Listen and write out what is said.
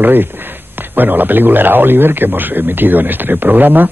Reid. Bueno, la película era Oliver, que hemos emitido en este programa.